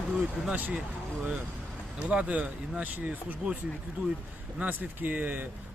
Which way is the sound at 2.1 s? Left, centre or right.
Right.